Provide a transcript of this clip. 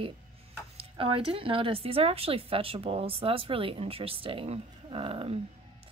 Oh, I didn't notice these are actually fetchable, so that's really interesting.